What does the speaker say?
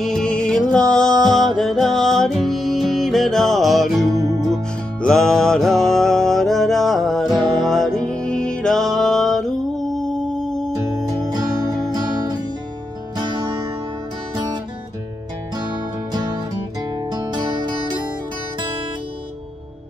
La da da dee da da doo, la da da da da dee da doo.